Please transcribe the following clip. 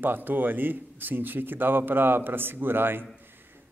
Empatou ali, senti que dava para segurar, hein?